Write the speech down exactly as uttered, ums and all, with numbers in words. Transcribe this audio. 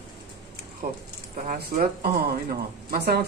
خب، به هر صورت، آها، اینها مثلا.